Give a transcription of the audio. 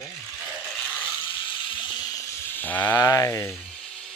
ไป